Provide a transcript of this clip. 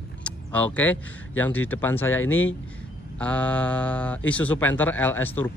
Oke, yang di depan saya ini Isuzu Panther LS Turbo.